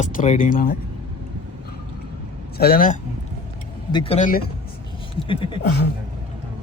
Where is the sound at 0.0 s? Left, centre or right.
Left.